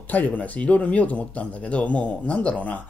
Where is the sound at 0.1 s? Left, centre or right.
Left.